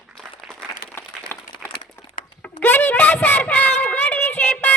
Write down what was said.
गणितासारखा अवघड विषय.